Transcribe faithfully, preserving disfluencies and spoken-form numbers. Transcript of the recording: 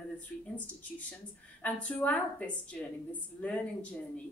The three institutions. And throughout this journey, this learning journey,